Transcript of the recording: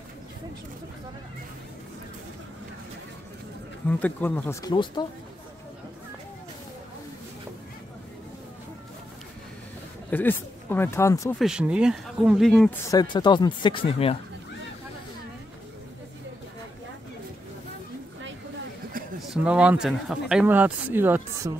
Im Hintergrund noch das Kloster. Es ist momentan so viel Schnee rumliegend seit 2006 nicht mehr. Das ist schon der Wahnsinn. Auf einmal hat es über